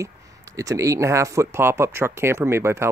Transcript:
It's an 8.5 foot pop-up truck camper made by